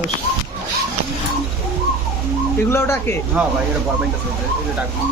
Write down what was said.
এগুলোও ডাকে? হ্যাঁ ভাই, এটা ভয় পাইতেছে, এটা ডাক।